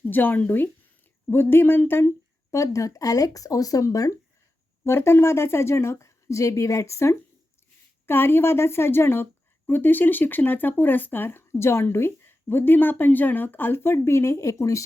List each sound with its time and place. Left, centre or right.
0.0 s speech: left
4.8 s a woman's voice: left
8.0 s speech: left